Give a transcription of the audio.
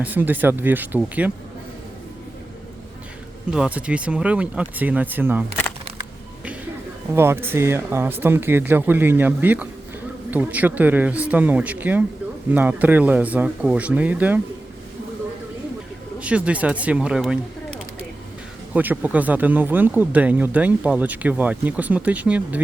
72 штуки. 28 гривень акційна ціна. В акції станки для гоління Бік. Тут 4 станочки на 3 леза кожний йде. 67 гривень. Хочу показати новинку день у день, палички ватні косметичні.